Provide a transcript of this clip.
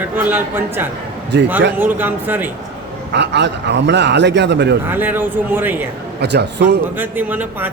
નટવરલાલ પંચાલ. મારું મૂળ ગામ સરી. આ હમણાં હાલે ક્યાં તમે રહ્યો છો? હાલે રહું છું મોરૈયા. અચ્છા, શું? મગજની મને 5.